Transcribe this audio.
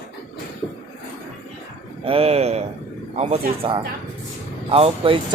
เออ เอาบ่ถือสา เอาก๋วย